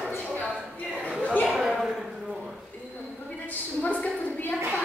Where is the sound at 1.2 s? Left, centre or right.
Left.